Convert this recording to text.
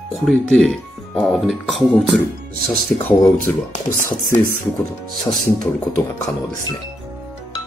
これで、あ、危ね、顔が映る。写して顔が映るわ。こう撮影すること、写真撮ることが可能ですね。